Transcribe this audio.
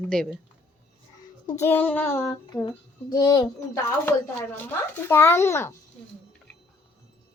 দেবে। দে না আমাকে, দে। দাও বলতে হয় মাম্মা। দাও না।